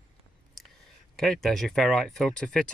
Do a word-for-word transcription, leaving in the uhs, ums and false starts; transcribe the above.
Okay, there's your ferrite filter fitted.